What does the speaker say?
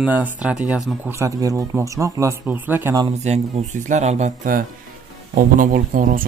Strategiyasini ko'rsatib berib o'tmoqchiman. Xullas do'stlar, kanalimizga yangi bo'lsangizlar, albatta obuna bo'lib qo'ng'iroq.